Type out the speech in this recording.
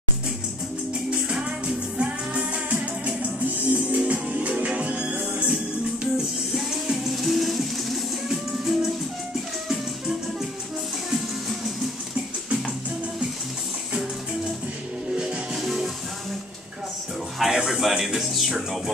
So hi everybody, this is Chernobyl.